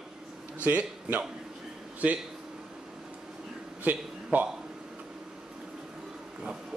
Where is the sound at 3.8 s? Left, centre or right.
Right.